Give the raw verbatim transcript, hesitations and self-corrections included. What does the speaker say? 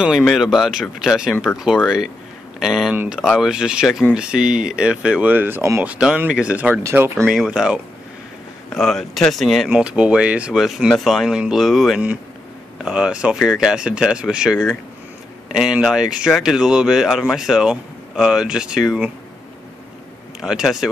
Recently made a batch of potassium perchlorate, and I was just checking to see if it was almost done because it's hard to tell for me without uh, testing it multiple ways with methylene blue and uh, sulfuric acid test with sugar. And I extracted a little bit out of my cell uh, just to uh, test it.